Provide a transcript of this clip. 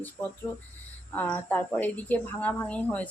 জিনিসপত্র। তারপর এদিকে ভাঙাভাঙি হয়েছে।